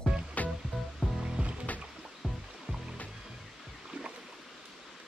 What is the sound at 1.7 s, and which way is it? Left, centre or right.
Music, left.